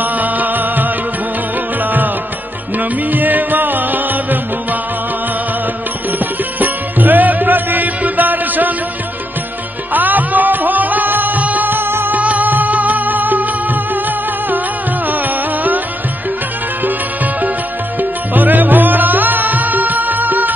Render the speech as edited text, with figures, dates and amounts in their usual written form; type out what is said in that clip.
ભોળા નમીએ વારંવાર. હે પ્રદીપ દર્શન આપો ભોળા, અરે ભોળા.